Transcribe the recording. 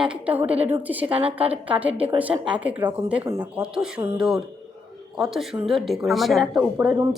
এক একটা হোটেলে ঢুকছি, সেখানকার কাঠের ডেকোরেশন এক এক রকম। দেখুন না কত সুন্দর, কত সুন্দর ডেকোরেশন। আমাদের একটা উপরে রুম।